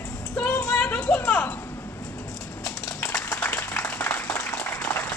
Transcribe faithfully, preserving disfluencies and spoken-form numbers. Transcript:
Savunmaya dokunma.